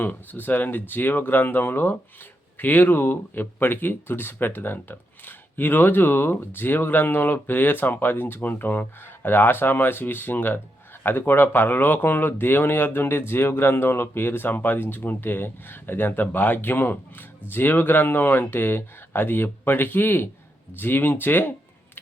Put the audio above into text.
చూసారండి, జీవ గ్రంథంలో పేరు ఎప్పటికీ తుడిచిపెట్టదంట. ఈరోజు జీవగ్రంథంలో పేరు సంపాదించుకుంటాం, అది ఆషామాషి విషయం కాదు. అది కూడా పరలోకంలో దేవుని యొద్ద ఉండే జీవగ్రంథంలో పేరు సంపాదించుకుంటే అది ఎంత భాగ్యము. జీవగ్రంథం అంటే అది ఎప్పటికీ జీవించే.